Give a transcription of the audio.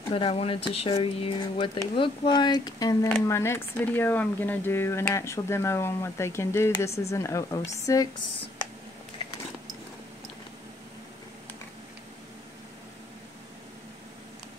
But I wanted to show you what they look like, and then my next video I'm going to do an actual demo on what they can do. This is an 006.